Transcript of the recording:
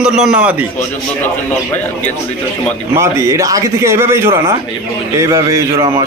নর না মাদি? মাদি। এটা আগে থেকে এভাবেই জোড়া না? এইভাবেই জোড়া। আমার।